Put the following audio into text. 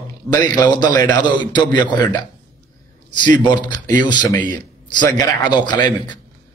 Dariiq la wadda la yidhaahdo oo Etoobiya ku xidha seaportka ayay u sameeyeen, sida Garacad oo kale iminka.